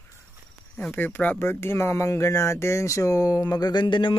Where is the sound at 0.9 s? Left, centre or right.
Left.